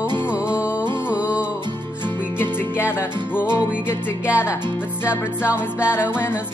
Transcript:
Oh, we get together, oh, we get together, but separate's always better when there's.